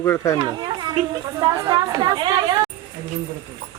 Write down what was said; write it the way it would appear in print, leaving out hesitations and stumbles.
করে থাকেন না।